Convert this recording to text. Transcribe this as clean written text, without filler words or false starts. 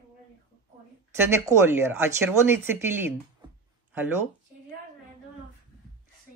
Це не колір, а червоний цепелін. Алло? Серйозно, я думав.